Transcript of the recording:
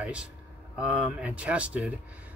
And tested.